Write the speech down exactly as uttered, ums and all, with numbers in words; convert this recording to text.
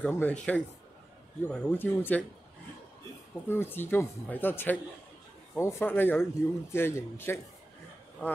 咁嘅色，以為好招積，個標誌都唔係得戚，彷彿咧有鳥嘅形式。啊！